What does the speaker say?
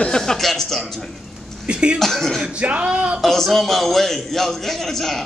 Gotta stop drinking. You got a job? I was on my way. Y'all was like, I got a job.